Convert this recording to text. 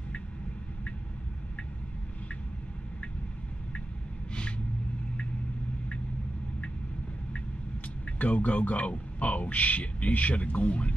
Go, go, go. Oh, shit. You should have gone.